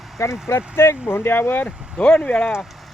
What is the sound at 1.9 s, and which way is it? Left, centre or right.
Speech, left.